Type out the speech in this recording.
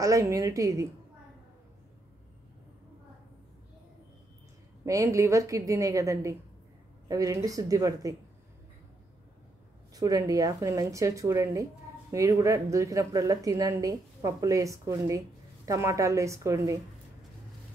చాలా ఇమ్యూనిటీ ఇది. Main liver కిడ్నీనే కదండి, అవి రెండు శుద్ధి పడతాయి. చూడండి ఆకుని మంచిగా చూడండి. మీరు కూడా దొరికినప్పుడల్లా తినండి, పప్పులో వేసుకోండి, టమాటాలు వేసుకోండి.